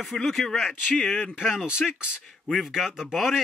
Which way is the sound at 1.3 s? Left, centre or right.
Centre.